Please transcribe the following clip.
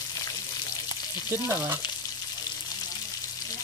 Chín rồi bạn.